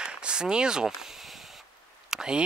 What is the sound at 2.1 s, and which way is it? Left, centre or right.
Speech, centre.